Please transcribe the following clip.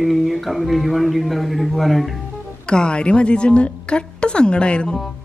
ഇനി കമ്പനിക്ക് വണ്ടി ഉണ്ടാവില്ല പോകാനായിട്ട്. കാര്യം അജയ് കട്ട സങ്കടമായിരുന്നു.